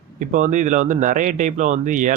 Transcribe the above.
இப்போ வந்து இதில் வந்து நிறைய டைப்பில் வந்து